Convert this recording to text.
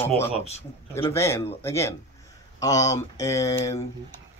Small clubs. In a van again. And.